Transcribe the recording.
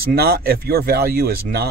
If your value is not